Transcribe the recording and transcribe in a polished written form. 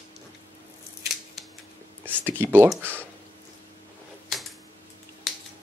Sticky blocks.